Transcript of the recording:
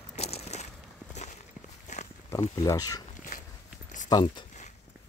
Там пляж. Стант.